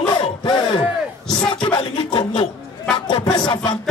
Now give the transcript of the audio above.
Soki balingi Congo, bakopesa.